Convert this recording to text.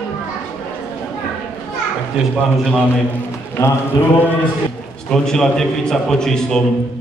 Taktiež blahoželáme. Na druhom mieste skončila tekvica pod číslom.